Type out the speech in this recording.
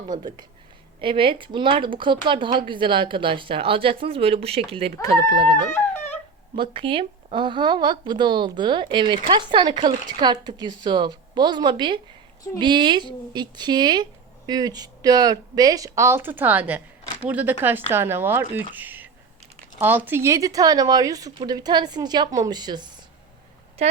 Almadık. Evet, bunlar da bu kalıplar daha güzel arkadaşlar. Alacaksınız böyle bu şekilde bir kalıplar alın. Bakayım. Aha bak bu da oldu. Evet, kaç tane kalıp çıkarttık Yusuf? Bozma bir. 1, 2, 3, 4, 5, 6 tane. Burada da kaç tane var? 3, 6, 7 tane var Yusuf burada. Bir tanesini hiç yapmamışız. Bir